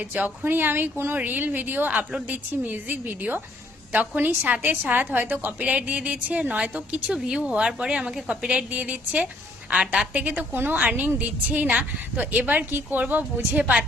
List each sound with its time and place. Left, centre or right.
0.0 s speech: right
0.4 s a woman's voice: right